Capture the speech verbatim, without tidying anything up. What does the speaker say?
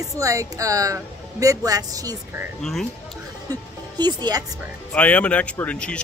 It's like a Midwest cheese curd. Mm-hmm. He's the expert. I am an expert in cheese.